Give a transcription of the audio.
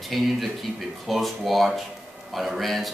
Continue to keep a close watch on Iran's.